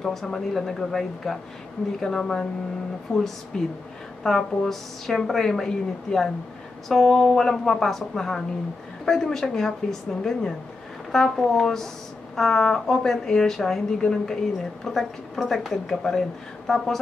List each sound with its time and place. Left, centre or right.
0.0 s speech: centre